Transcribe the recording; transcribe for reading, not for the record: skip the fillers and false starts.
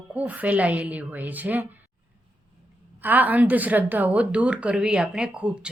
ખૂબ ફેલાયેલી હોય છે. આ અંધશ્રદ્ધાઓ દૂર કરવી આપણે ખૂબ.